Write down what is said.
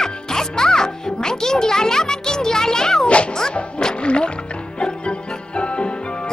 แคสเปอร์มันกินเหยื่อแล้วมันกินเหยื่อแล้ว